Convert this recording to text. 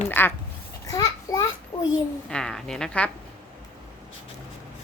อัก คะและอุยิน เนี่ยนะครับ